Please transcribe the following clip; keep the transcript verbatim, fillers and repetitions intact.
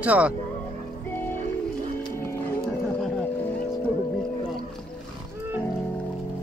Tha.